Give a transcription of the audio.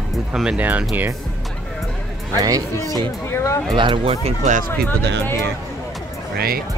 We coming down here, right? You see a lot of working class people down here, right?